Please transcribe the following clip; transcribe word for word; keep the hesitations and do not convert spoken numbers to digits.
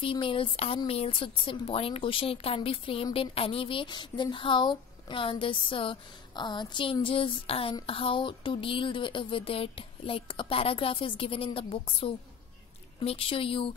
Females and males. So it's an important question. It can be framed in any way. Then how uh, this uh, uh, changes and how to deal with it. Like a paragraph is given in the book, so make sure you